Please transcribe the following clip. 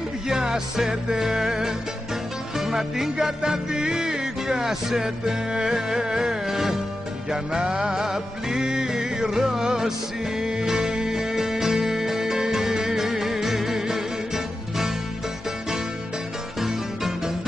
Πιάσετε, να την καταδικάσετε για να πληρώσει.